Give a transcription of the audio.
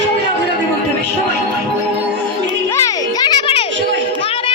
রাধে রাধে বলতে হবে সবাই। সবাই।